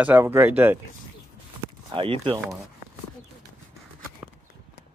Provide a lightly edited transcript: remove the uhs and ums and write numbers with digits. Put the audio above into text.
Have a great day. How you doing?